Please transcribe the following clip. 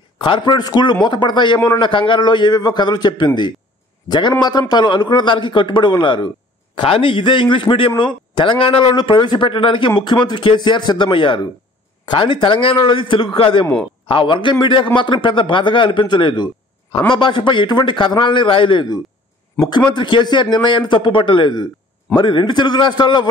Corporate స్కూళ్లు మూతపడతాయేమోనన్న కంగారులో ఏవేవో కథలు చెప్పింది. జగన్ మాత్రం తాను అనుకున్న దానికి కట్టుబడి ఉన్నారు. కానీ ఇదే ఇంగ్లీష్ మీడియంను తెలంగాణలోనూ ప్రవేశపెట్టడానికి ముఖ్యమంత్రి కేసీఆర్ సిద్ధమయ్యారు. కానీ తెలంగాణలోది తెలుగు కాదేమో, ఆ వర్గం మీడియాకు మాత్రం పెద్ద బాధగా అనిపించలేదు. అమ్మ భాషపై ఎటువంటి కథనాలని రాయలేదు. ముఖ్యమంత్రి కేసీఆర్ నిర్ణయాన్ని తప్పుపట్టలేదు. మరి రెండు తెలుగు రాష్ట్రాల్లో.